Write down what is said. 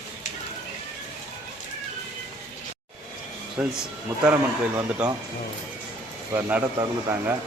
Friends, Mutharamman கோயில் வந்துட்டோம். இப்போ நட திறந்துட்டாங்க.